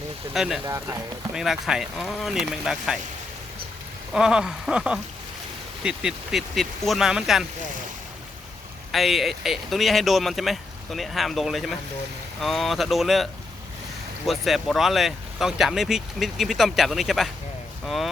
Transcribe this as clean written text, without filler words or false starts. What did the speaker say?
นี่เป็น เออเนี่ย แมงดาไข่ แมงดาไข่อ๋อนี่แมงดาไข่ อ๋อ ติดอวนมาเหมือนกัน ใช่ครับ ไอตรงนี้ให้โดนมันใช่ไหมตรงนี้ห้ามโดนเลยใช่ไหม ห้ามโดนนะ อ๋อถ้าโดนเนี่ย ปวดแสบปวดร้อนเลย ต้องจับนี่พี่เมื่อกี้พี่ต้อมจับตรงนี้ใช่ปะ ใช่ อ๋อ